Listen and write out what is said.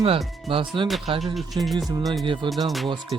Neymar Barselonaga qaytish uchun 100 million yevrodan voz kechdi.